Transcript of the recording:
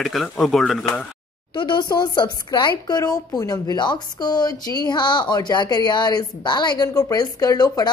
Red colour और golden colour. तो दोस्तों सब्सक्राइब करो पूनम व्लॉग्स को, जी हाँ, और जाकर यार इस बेल आइकन को प्रेस कर लो।